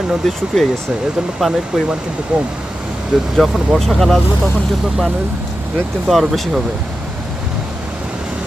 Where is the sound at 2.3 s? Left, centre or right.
Centre.